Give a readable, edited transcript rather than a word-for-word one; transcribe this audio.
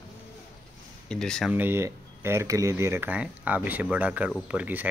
इधर सामने ये एयर के लिए दे रखा है, आप इसे बढ़ाकर ऊपर की साइड।